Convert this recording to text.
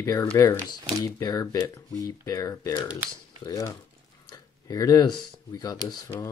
Bare Bears. We Bare Bears. So yeah, here it is. We got this from.